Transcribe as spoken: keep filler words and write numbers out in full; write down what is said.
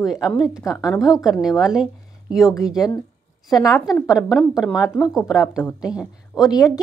हुए अमृत का अनुभव करने वाले योगी जन सनातन परब्रह्म परमात्मा को प्राप्त होते हैं और यज्ञ।